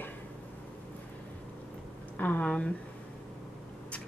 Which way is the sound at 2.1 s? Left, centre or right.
Left.